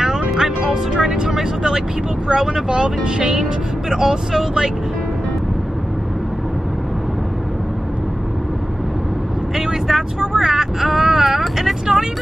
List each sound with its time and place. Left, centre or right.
0.7 s music: right
1.3 s speech: centre
9.6 s vehicle: centre